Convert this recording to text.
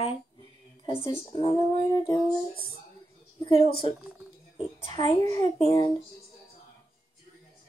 Because there's another way to do this. You could also tie your headband.